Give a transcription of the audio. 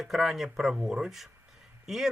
Екрані праворуч. І